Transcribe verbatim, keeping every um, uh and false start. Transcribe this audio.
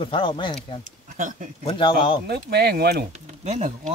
Phátเอาไหมแกน เหมือนเราเอา นึกแม่งวหนู แม่น่ะ.